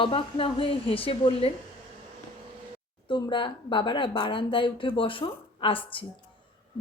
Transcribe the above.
অবাক না হয়ে হেসে বললেন, তোমরা বাবারা বারান্দায় উঠে বসো, আসছি।